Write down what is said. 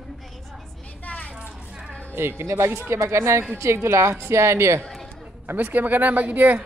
Kena bagi sikit makanan kucing tu lah. Kesian dia. Ambil sikit makanan bagi dia.